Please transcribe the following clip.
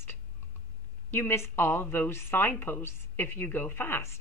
You miss all those signposts if you go fast.